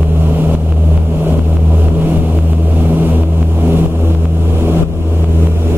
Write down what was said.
(no speech)